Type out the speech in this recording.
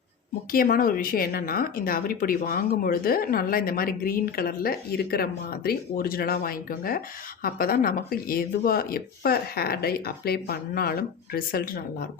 முக்கியமான ஒரு விஷயம் என்னென்னா, இந்த அவுரிப்பொடி வாங்கும் பொழுது நல்லா இந்த மாதிரி க்ரீன் கலரில் இருக்கிற மாதிரி ஒரிஜினலாக வாங்கிக்கோங்க. அப்போ தான் நமக்கு எதுவாக எப்போ hair dye apply பண்ணாலும் ரிசல்ட் நல்லாயிருக்கும்.